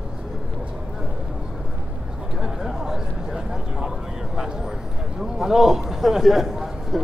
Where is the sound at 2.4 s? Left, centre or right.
Centre.